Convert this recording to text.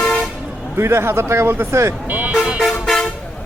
দুইটা 1000 টাকা বলতেছে।